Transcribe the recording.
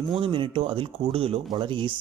3 മിനിറ്റോ അതിൽ കൂടുതലോ വളരെ ഈസി.